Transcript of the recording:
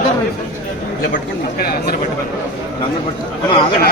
ఇలా పట్టుకోండి. అందరు పట్టుకోండి. అందరు పట్టుకోండి.